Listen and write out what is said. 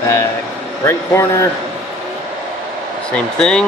Back right corner, same thing.